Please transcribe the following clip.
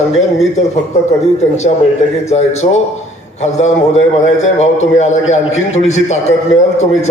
सांगेन, मी तर फक्त कधी त्यांच्या बैठकीत जायचो, खासदार महोदय म्हणायचे, भाऊ तुम्ही आला की आणखीन थोडीशी ताकद मिळेल, तुम्ही.